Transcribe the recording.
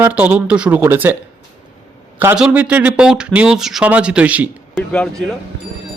তদন্ত শুরু করেছে। কাজল মিত্রের রিপোর্ট, নিউজ সমাজ হিতৈষী। ভিড়ভাড় ছিল।